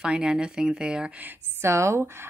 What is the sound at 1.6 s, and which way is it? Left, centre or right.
Speech, right.